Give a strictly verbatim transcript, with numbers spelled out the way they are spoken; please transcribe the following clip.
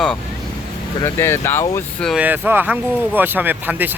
그런데 라오스에서 한국어 시험에 반드시.